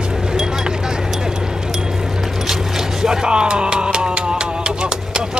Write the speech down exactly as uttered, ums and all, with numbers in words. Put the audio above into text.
やったー。